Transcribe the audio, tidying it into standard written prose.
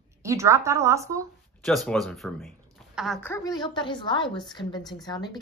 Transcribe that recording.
You dropped out of law school? Just wasn't for me. Kurt really hoped that his lie was convincing sounding.